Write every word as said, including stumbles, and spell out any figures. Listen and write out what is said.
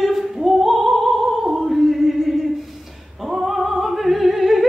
В полі, а ми.